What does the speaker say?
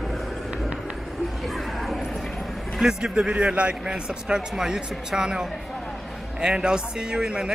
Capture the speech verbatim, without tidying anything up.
Please give the video a like, man. Subscribe to my YouTube channel, and I'll see you in my next.